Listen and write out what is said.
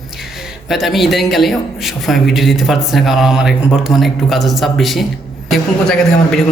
But আমি ইদানিংকালে সবসময় ভিডিও দিতে পারতেছি না, কারণ আমার এখন বর্তমানে একটু কাজের চাপ বেশি। কে কোন কোন জায়গা থেকে আমার ভিডিওগুলো।